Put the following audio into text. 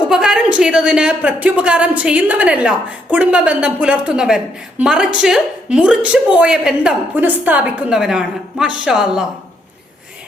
ഉപകാരം ചെയ്തതിന് പ്രത്യുപകാരം ചെയ്യുന്നവനല്ല കുടുംബ ബന്ധം പുലർത്തുന്നവൻ, മറിച്ച് മുറിച്ചു പോയ ബന്ധം പുനഃസ്ഥാപിക്കുന്നവനാണ്. മാഷാ അല്ലാഹ്.